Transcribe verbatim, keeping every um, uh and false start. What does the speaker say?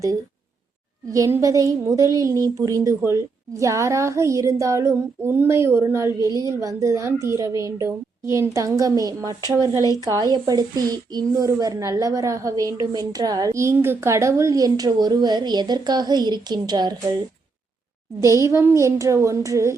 என்பதை முதலில் நீ புரிந்து கொள். யாராக இருந்தாலும் உண்மை ஒரு நாள் வெளியில் வந்துதான் தீர வேண்டும். என் தங்கமே, மற்றவர்களை காயப்படுத்தி இன்னொருவர் நல்லவராக வேண்டுமென்றால் இங்கு கடவுள் என்ற ஒருவர் எதற்காக இருக்கின்றார்கள்? தெய்வம் என்ற ஒன்று.